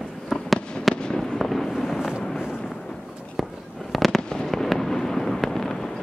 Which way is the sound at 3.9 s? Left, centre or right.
Centre.